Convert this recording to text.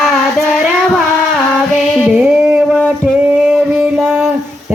आदर व्हावे. देव ठेविला.